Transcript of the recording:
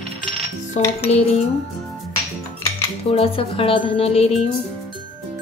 सौंफ ले रही हूँ, थोड़ा सा खड़ा धना ले रही हूँ।